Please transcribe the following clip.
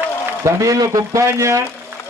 También lo acompaña.